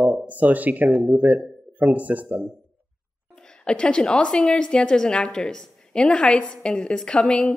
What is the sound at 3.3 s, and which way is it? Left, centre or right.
A woman's voice, centre.